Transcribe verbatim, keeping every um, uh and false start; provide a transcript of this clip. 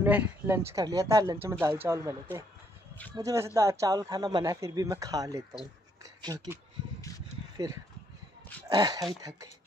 हमने लंच कर लिया था, लंच में दाल चावल बने थे। मुझे वैसे दाल चावल खाना मना है, फिर भी मैं खा लेता हूँ क्योंकि फिर अभी थक गए।